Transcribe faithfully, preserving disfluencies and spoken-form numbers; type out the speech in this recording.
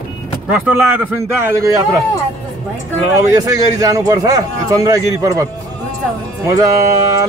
कस्तो लाग्यो त सुनिता आजको यात्रा? ल अब यसै गरी जानुपर्छ चन्द्रगिरी पर्वत, मजाले।